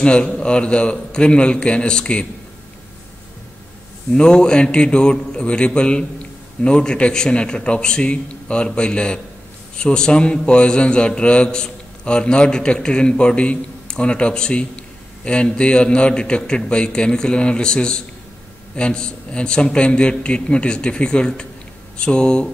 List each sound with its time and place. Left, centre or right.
0.0 s speech: centre
4.1 s speech: centre